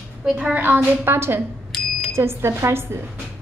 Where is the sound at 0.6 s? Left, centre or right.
Right.